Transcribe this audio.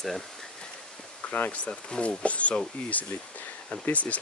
Crankshaft moves so easily, and this is